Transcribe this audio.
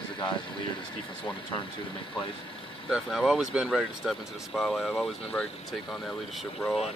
As a guy, as a leader, this defense wanted to turn to make plays. Definitely. I've always been ready to step into the spotlight. I've always been ready to take on that leadership role.